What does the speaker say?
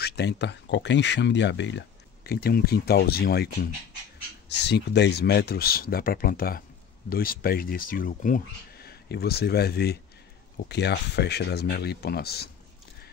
Sustenta qualquer enxame de abelha. Quem tem um quintalzinho aí com 5, 10 metros, dá para plantar dois pés desse de urucum e você vai ver o que é a festa das melíponas.